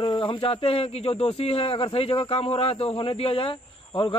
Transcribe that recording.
हम चाहते हैं कि जो दोषी है, अगर सही जगह काम हो रहा है तो होने दिया जाए और।